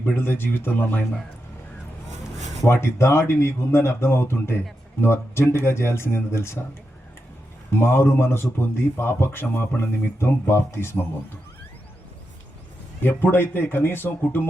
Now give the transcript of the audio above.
బిడ్డల జీవితంలోనైనా వాటి దాడి నీకుందని అర్థమవుతుంటే నువ్వు అర్జెంటుగా చేయాల్సింది ఏందో తెలుసా? మారు మనసు పొంది పాప క్షమాపణ నిమిత్తం బాప్తిస్మం పొందు. ఎప్పుడైతే కనీసం కుటుంబం